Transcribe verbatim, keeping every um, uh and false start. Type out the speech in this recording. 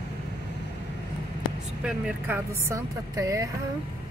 Supermercado Santa Terra.